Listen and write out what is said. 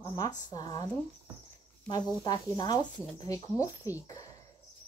Amassado. Mas vou botar aqui na alcinha pra ver como fica.